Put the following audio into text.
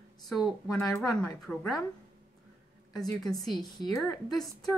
So when I run my program, as you can see here, this